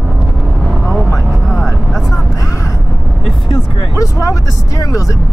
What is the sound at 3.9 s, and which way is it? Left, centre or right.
Speech, left.